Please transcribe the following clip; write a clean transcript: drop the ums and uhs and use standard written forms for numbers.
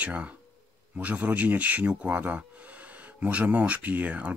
Może w rodzinie ci się nie układa. Może mąż pije, albo